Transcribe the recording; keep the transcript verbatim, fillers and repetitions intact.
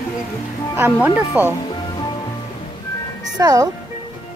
I'm wonderful. So,